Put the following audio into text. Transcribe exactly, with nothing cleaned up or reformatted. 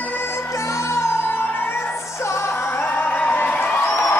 Down inside.